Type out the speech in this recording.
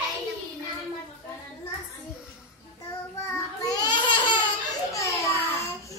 Nasi.